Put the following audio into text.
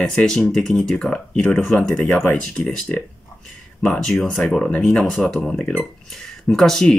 精神的にというか、いろいろ不安定でやばい時期でして。まあ、14歳頃ね、みんなもそうだと思うんだけど、昔、